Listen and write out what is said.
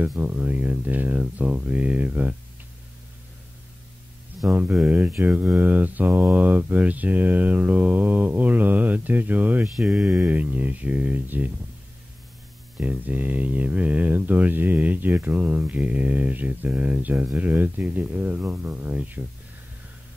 Sung yönten zobi ber. Sangpe chögü sawa perchen lo ula tejo shiyu nyishu ji. Tenzin yeme dorji je chungki rizir jazir tili lona chu.